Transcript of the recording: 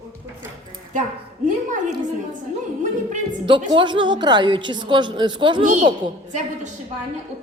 Так, немає різниці. Ну, мені, в принципі, До кожного краю чи з кожного боку? Ні, це буде зшивання.